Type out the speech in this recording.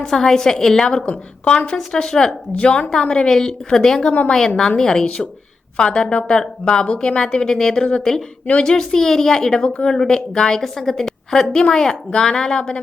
സഹായിച്ച എല്ലാവർക്കും conference treasurer John Thamaravelil ഹൃദയംഗമമായ നന്ദി അറിയിച്ചു. Father doctor Babu K മാത്യുവിന്റെ നേതൃത്വത്തിൽ New Jersey area ഇടവകകളുടെ ഗായക സംഘത്തിന്റെ ഹൃദ്യമായ ഗാനാലാപനം.